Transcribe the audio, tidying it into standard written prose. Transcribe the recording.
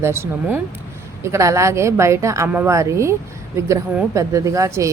దర్శనము. ఇక్కడ అలాగే బయట అమ్మవారి విగ్రహము పెద్దదిగా.